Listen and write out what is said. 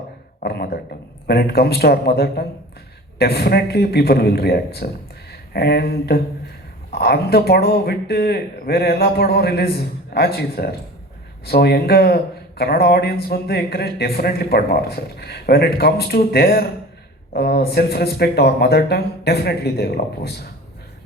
Our mother tongue. When it comes to our mother tongue, definitely people will react, sir. And அந்த படம் விட்டு வேறு எல்லா படம் ரிலீஸ் ஆச்சு சார். ஸோ எங்கள் கன்னடா ஆடியன்ஸ் வந்து என்கரேஜ் டெஃபினெட்லி பண்ணுவார் sir. When it comes to their self respect, our mother tongue, definitely they will oppose.